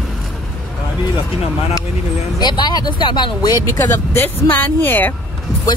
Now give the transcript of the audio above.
I be lucky no man I win the millions. If I had to stand and wait because of this man here.